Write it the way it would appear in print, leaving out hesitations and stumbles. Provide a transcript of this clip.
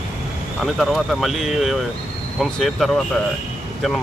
అని తర్వాత మళ్ళీ కొంతసేపు తర్వాత తిన్న.